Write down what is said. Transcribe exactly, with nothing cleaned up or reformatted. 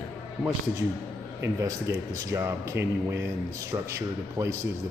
How much did you investigate this job? Can you win? The structure, the places, the